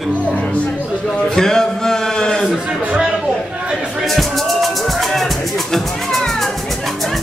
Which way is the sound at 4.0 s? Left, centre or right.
Centre.